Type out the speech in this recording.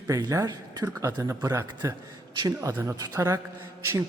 Beyler Türk adını bıraktı. Çin adını tutarak Çin.